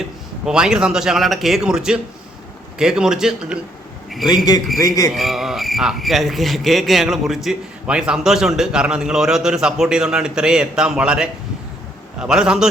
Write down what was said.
അപ്പോൾ ഭയങ്കര സന്തോഷം. ഞങ്ങളവിടെ കേക്ക് മുറിച്ച് Dream cake, dream cake. Cake ഞങ്ങൾ മുറിച്ച് ഭയങ്കര സന്തോഷമുണ്ട്. കാരണം നിങ്ങൾ ഓരോരുത്തരും സപ്പോർട്ട് ചെയ്തുകൊണ്ടാണ് ഇത്രയും എത്താൻ വളരെ വളരെ സന്തോഷം.